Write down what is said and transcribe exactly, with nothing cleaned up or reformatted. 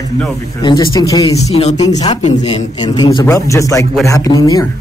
No, because And just in case, you know, things happen and, and things erupt, just like what happened in there.